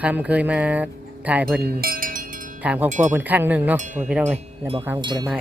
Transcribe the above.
คำเคยมาถ่ายเพิ่น ถามครอบครัวเพิ่นครั้งหนึ่งเนาะพ่อแม่พี่น้องเอ้ยแล้วบอกคำก็บ่ได้มา